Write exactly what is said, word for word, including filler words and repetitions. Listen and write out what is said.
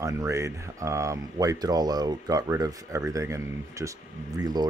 Unraid, um, wiped it all out, got rid of everything, and just reloaded.